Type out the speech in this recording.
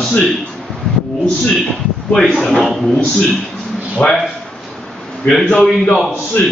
是？不是？为什么不是？OK，圆周运动是。